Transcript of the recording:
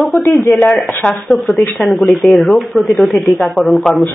ঊনকোটি জেলার স্বাস্থ্য প্রতিষ্ঠানগুলিতে রোগ প্রতিরোধী টিকাকরণ কর্মসূচি।